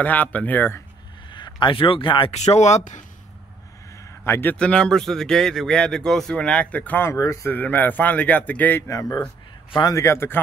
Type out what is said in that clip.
What happened here? I show up, I get the numbers to the gate that we had to go through an act of Congress. I finally got the gate number, finally got the